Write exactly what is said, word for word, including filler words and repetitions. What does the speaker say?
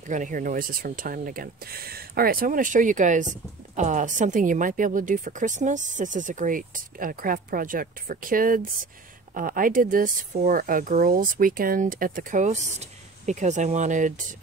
You're gonna hear noises from time and again. All right, so I wanna show you guys uh, something you might be able to do for Christmas. This is a great uh, craft project for kids. Uh, I did this for a girls' weekend at the coast because I wanted